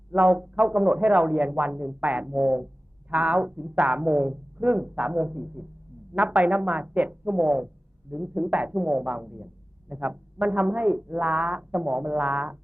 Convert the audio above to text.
เราเขากำหนดให้เราเรียนวันหนึ่ง8โมงเช้าถึง3โมงครึ่ง3โมง40นับไปนับมา7ชั่วโมงถึง8ชั่วโมงบางโรงเรียนนะครับ มันทำให้ล้าสมองมันล้า